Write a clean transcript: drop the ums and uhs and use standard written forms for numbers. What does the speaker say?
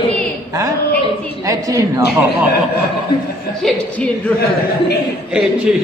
Huh? 18. 18. Oh. 16 to 18.